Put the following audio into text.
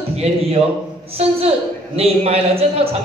便宜哦，甚至你买了这套产。